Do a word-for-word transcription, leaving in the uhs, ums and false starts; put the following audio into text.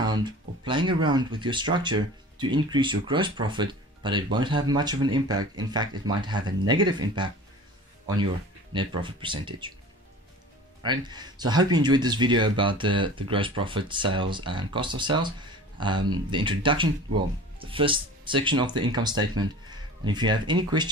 Or playing around with your structure to increase your gross profit, but it won't have much of an impact. In fact, it might have a negative impact on your net profit percentage. All right. So I hope you enjoyed this video about the, the gross profit, sales, and cost of sales. Um, the introduction, well, the first section of the income statement. And if you have any questions,